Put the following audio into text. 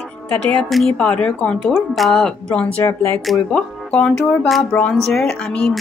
তাতে আপুনি পাউডাৰ কণ্ট'ৰ বা ব্ৰঞ্জাৰ এপ্লাই কৰিব। কণ্ট'ৰ বা ব্ৰঞ্জাৰ আমি।